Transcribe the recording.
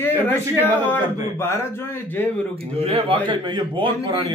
Russia और भारत जो है जय वीरू की जोड़ी, ये वाकई में ये बहुत पुरानी।